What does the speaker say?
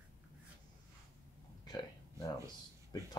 Okay, now this big